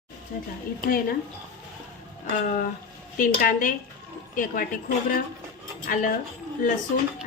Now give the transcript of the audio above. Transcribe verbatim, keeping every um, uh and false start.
चला, इथं आहे ना अं, तीन कांदे, एक वाटी खोबरं, आलं, लसूण.